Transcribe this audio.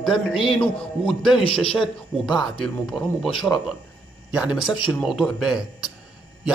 قدام عينه وقدام الشاشات وبعد المباراة مباشرة. يعني ما سابش الموضوع بات.